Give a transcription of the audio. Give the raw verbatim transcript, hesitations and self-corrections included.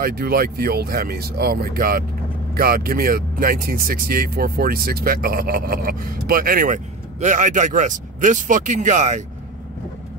I do like the old Hemis. Oh my God. God, give me a nineteen sixty-eight four forty-six pack. But anyway, I digress. This fucking guy.